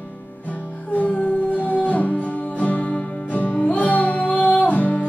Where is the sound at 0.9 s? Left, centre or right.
Left.